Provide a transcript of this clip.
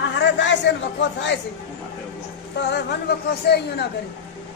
હારે જાય છે ને વખો થાય છે, તો હવે વન વખો છે અહીંયા ના કરે.